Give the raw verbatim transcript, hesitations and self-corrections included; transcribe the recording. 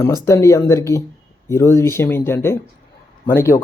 నమస్తే అండి అందరికీ. ఈరోజు విషయం ఏంటంటే మనకి ఒక.